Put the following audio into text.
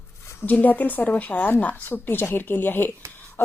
जिल्ह्यातील सर्व शाळांना सुट्टी जाहीर केली आहे.